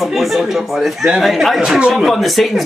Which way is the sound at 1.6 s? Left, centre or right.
Centre.